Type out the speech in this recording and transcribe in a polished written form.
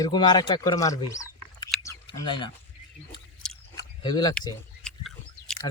এরকম আর এক প্যাক করে মারবি। আমি জানি না। হেভি লাগছে।